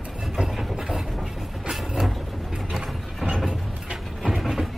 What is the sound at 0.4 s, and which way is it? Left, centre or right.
Wood, centre.